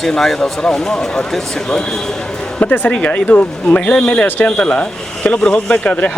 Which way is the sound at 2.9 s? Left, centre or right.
Left.